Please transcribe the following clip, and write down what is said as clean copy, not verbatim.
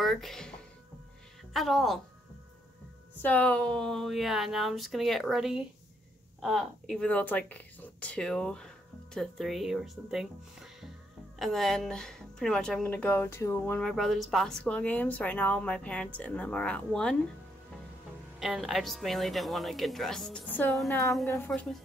Work at all. So yeah, now I'm just gonna get ready. Even though it's like 2 to 3 or something. And then pretty much I'm gonna go to one of my brother's basketball games. Right now my parents and them are at 1. And I just mainly didn't want to get dressed. So now I'm gonna force myself.